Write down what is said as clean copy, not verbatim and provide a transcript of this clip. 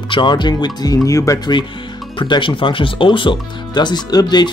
Charging with the new battery protection functions also. Does this update